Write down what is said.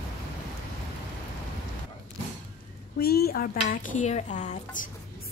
We are back here at